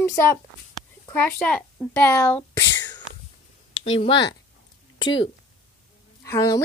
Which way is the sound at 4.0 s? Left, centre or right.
Left.